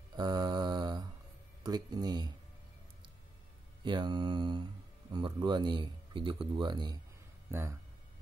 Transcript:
Klik ini yang nomor 2 nih, video kedua nih. Nah,